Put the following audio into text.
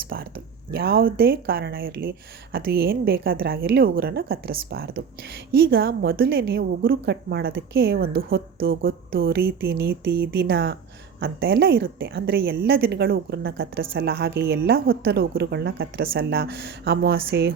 ಯಾವುದೇ ಕಾರಣ ಇರಲಿ, ಅದು ಏನು ಬೇಕಾದ್ರಾಗಿರಲಿ, ಉಗುರನ್ನು ಕತ್ತರಿಸ್ಬಾರ್ದು. ಈಗ ಮೊದಲೇ ಉಗುರು ಕಟ್ ಮಾಡೋದಕ್ಕೆ ಒಂದು ಹೊತ್ತು ಗೊತ್ತು, ರೀತಿ ನೀತಿ, ದಿನ ಅಂತ ಎಲ್ಲ ಇರುತ್ತೆ. ಅಂದರೆ ಎಲ್ಲ ದಿನಗಳು ಉಗುರನ್ನ ಕತ್ತರಿಸಲ್ಲ, ಹಾಗೆ ಎಲ್ಲ ಹೊತ್ತಲ್ಲೂ ಉಗುರುಗಳನ್ನ ಕತ್ತರಿಸಲ್ಲ. ಅಮಾವಾಸ್ಯೆ.